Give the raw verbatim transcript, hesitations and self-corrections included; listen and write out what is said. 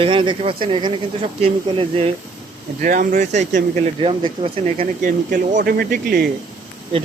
এখানে দেখতে পাচ্ছেন, এখানে কিন্তু সব কেমিক্যালের যে ড্রাম রয়েছে, এই কেমিক্যালের ড্রাম দেখতে পাচ্ছেন। এখানে কেমিক্যাল অটোমেটিকলি।